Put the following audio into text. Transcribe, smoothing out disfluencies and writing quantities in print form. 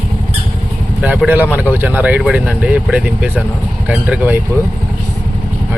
ర్యాపిడోలో మనకు ఒక చిన్న రైడ్ పడిందండి, ఇప్పుడే దింపేశాను కంట్రీకి వైపు.